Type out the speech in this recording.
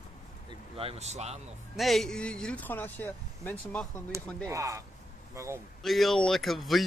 Ik blijf me slaan of... Nee, je doet gewoon als je mensen mag, dan doe je gewoon dit. Ah, waarom? Heerlijke.